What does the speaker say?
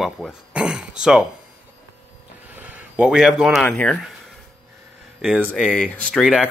Up with. So, what we have going on here is a straight